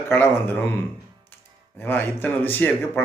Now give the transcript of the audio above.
கடன் வந்துடும். இத்தனை விஷயம் இருக்குது.